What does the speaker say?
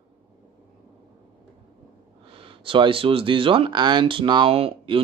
So I choose this one, and now you